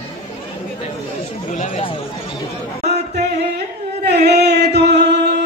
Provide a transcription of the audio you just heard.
तेरे।